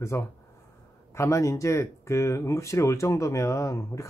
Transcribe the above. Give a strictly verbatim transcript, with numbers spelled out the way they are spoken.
그래서 다만 이제 그 응급실에 올 정도면 우리.